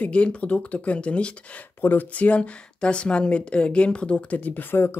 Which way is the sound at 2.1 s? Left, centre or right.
Left.